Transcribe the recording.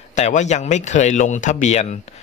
แต่ว่ายังไม่เคยลงทะเบียน